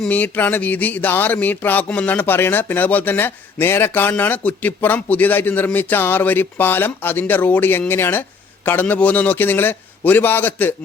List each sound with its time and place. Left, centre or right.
0.1 s speech: centre